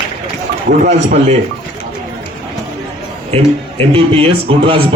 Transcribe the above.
Gudrajpalli MPPS Gudrajpalli.